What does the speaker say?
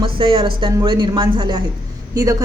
समस्या या रस्त्यांमुळे निर्माण झाल्या आहेत. ही दखल.